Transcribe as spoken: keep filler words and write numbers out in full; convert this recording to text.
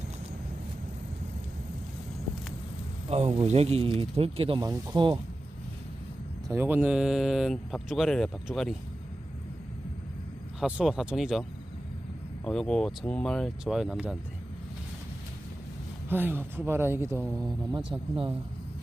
아이고, 여기 들깨도 많고. 자, 요거는 박주가리래. 박주가리. 하수와 사촌이죠. 어, 요거 정말 좋아요, 남자한테. 아이고, 풀 봐라. 여기도 만만치 않구나.